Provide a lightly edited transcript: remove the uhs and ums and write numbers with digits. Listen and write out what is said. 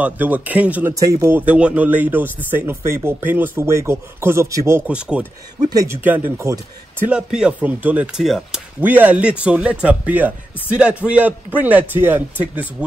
There were canes on the table, there weren't no ladles, this ain't no fable. Pain was fuego, cause of Chiboko squad. We played Ugandan code, Tilapia from Dorothea. We are lit, so let her beer. See that rear, bring that here and take this wood.